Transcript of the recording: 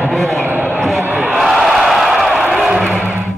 1, bucket.